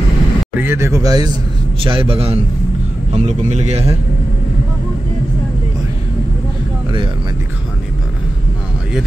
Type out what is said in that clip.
और ये देखो गाइस, चाय बगान हम लोग को मिल गया है। अरे यार मैं दिखा नहीं पा रहा। हाँ ये।